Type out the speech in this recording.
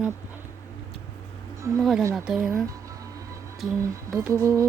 ครับ ไม่ค่อยถนัดเลยนะ จริงปุ๊บปุ๊บปุ๊บ